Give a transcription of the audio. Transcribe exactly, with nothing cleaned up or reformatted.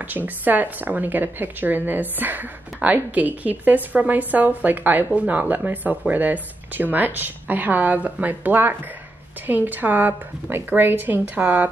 Matching set. I want to get a picture in this. I gatekeep this from myself. Like, I will not let myself wear this too much. I have my black tank top, my gray tank top.